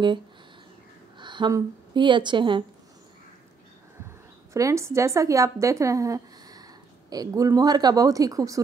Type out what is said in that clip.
हम भी अच्छे हैं। फ्रेंड्स, जैसा कि आप देख रहे हैं, गुलमोहर का बहुत ही खूबसूरत।